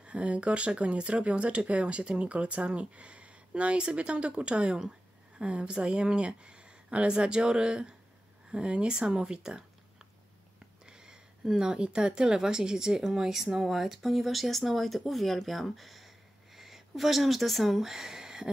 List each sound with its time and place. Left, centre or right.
0.0 s speech: right
10.9 s speech: centre